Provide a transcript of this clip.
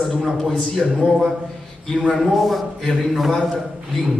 Ad una poesia nuova in una nuova e rinnovata lingua.